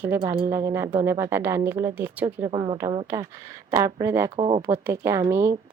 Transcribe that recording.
খেলে ভালো লাগে না। ধনে পাতার ডান্ডিগুলো দেখছো কীরকম মোটা মোটা। তারপরে দেখো ওপর থেকে আমি।